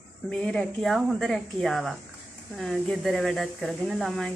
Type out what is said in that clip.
මේ රැකියාව හොඳ රැකියාවක්. ගෙදර වැඩත් කරගෙන ළමයි.